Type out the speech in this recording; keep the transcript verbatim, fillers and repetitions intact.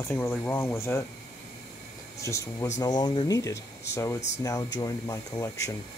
Nothing really wrong with it. It just was no longer needed, so it's now joined my collection.